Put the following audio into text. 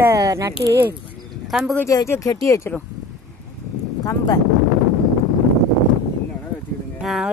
நட்டி கம்பு குச்சியை வச்சு கெட்டி வச்சிரும் கம்பை.